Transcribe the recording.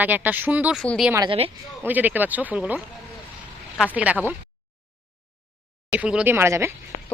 আগে একটা সুন্দর ফুল দিয়ে মারা যাবে। ওই যে দেখতে পাচ্ছ ফুলগুলো, কাছ থেকে দেখাবো, এই ফুলগুলো দিয়ে মারা যাবে। তো।